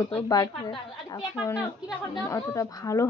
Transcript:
হতো, বাট এখন অতটা ভালো।